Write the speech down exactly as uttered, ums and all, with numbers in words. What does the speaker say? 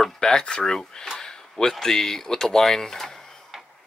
Back through with the with the line.